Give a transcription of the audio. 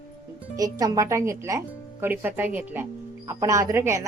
एक टमाटा घेतलाय, कढीपत्ता घेतलाय. आपण अद्रक आहे ना.